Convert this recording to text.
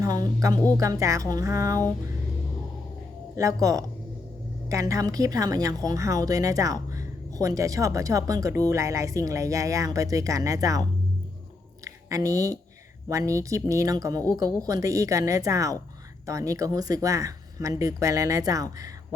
ของกำอู้กำจ๋าของเฮา แล้วก็ก๋านทำคลิปทำอะหยังของเฮาตวยนะเจ้า คนจะชอบบ่ชอบเปิ้นก็ดูหลายๆ สิ่งหลายๆ อย่างไปตวยกั๋นนะเจ้า อันนี้ วันนี้คลิปนี้น้องก็มาอู้กับกู้คนเต้าอี้ก่อนเน่อเจ้า ต๋อนนี้ก็ฮู้สึกว่ามันดึกไปแล้วนะเจ้า